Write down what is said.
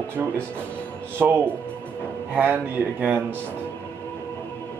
2 is so handy against.